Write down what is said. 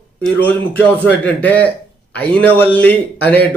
ఈరోజు ముఖ్యాంశం ఏంటంటే అయినవల్లి అనే.